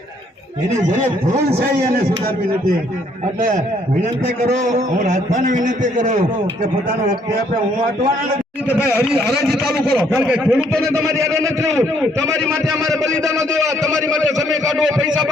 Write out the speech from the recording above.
એની જે ભૂલ છે એને સુધારવી નથી. એટલે વિનંતી કરો, હું રાજસ્થાન વિનંતી કરું કે પોતાનું વક્તવ્ય આપે, હું વાંચવાનો નથી. કે ભાઈ, હરાજી ચાલુ કરો, કારણ કે ખેડૂતોને તમારી હારે નથી રહેવું. તમારી માટે અમારે બલિદાનો દેવા, તમારી માટે સમય કાઢવો, પૈસા.